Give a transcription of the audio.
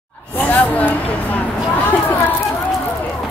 Sawa.